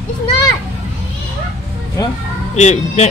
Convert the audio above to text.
It's not. Yeah.